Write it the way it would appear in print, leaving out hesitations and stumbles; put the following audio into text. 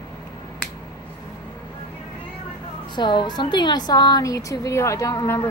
So something I saw on a YouTube video, I don't remember